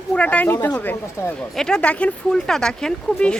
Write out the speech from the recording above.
পুরাটাই নিতে হবে। এটা দেখেন, ফুলটা দেখেন, খুবই।